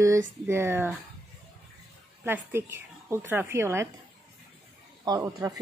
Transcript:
Use the plastic ultraviolet or ultraviolet.